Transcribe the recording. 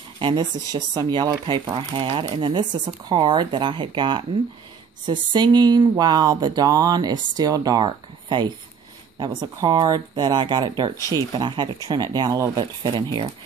And this is just some yellow paper I had. And then this is a card that I had gotten. It says, "Singing while the dawn is still dark, Faith." That was a card that I got at Dirt Cheap, and I had to trim it down a little bit to fit in here.